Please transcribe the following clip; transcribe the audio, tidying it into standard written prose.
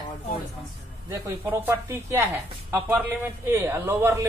देखो ये प्रॉपर्टी क्या है, upper limit A और लोअर।